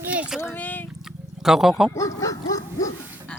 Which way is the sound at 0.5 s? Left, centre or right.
Left.